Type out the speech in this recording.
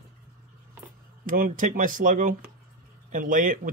I'm going to take my Sluggo and lay it with